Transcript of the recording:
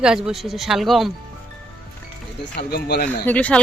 গাছ বসিয়েছে, শালগম। এটা শালগম বলে না, এগুলো।